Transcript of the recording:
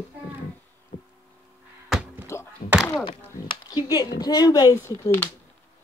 Keep getting the two, basically.